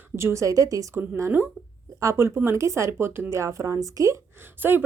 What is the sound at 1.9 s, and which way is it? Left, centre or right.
A woman's voice, right.